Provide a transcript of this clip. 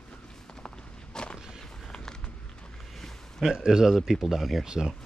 There's other people down here, so.